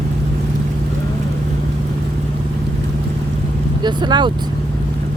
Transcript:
Just laut.